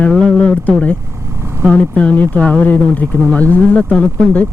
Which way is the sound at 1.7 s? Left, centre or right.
Left.